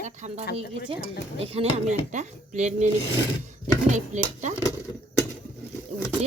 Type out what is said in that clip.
ঠান্ডা হয়ে গেছে। এখানে আমি একটা প্লেট নিয়ে নিচ্ছি। দেখুন, এই প্লেটটা উল্টে।